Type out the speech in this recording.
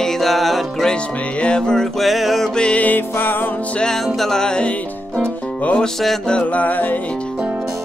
That grace may everywhere be found. Send the light, oh, send the light.